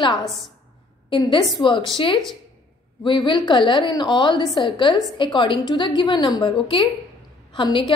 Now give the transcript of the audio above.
Class, in this worksheet we will color in all the circles according to the given number. Okay, हमने क्या